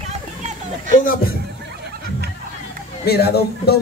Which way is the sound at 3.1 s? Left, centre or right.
Left.